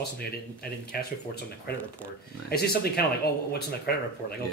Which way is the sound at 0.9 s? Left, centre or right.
Left.